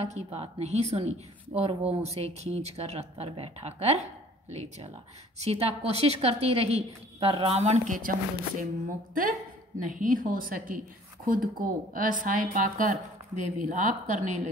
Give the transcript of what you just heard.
की बात नहीं सुनी और वो उसे खींचकर रथ पर बैठा कर ले चला। सीता कोशिश करती रही पर रावण के चंगुल से मुक्त नहीं हो सकी। खुद को असहाय पाकर वे विलाप करने लगी।